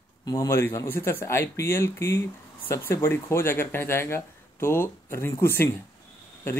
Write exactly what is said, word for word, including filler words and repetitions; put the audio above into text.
मोहम्मद रिजवान। उसी तरह से I P L की सबसे बड़ी खोज अगर कहा जाएगा तो रिंकू सिंह है।